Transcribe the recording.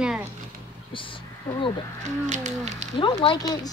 Just a little bit. You don't like it?